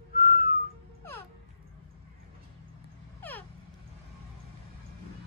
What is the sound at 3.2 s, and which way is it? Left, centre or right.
Vehicle, centre.